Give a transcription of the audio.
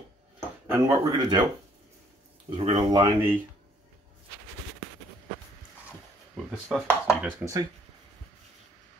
And what we're going to do is we're going to line the, move this stuff so you guys can see.